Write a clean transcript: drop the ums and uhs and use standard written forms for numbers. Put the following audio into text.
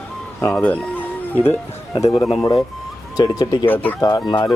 അത് തന്നെ. ഇത് അതേപോലെ നമ്മുടെ ചെടിച്ചട്ടിക്കകത്ത് 4.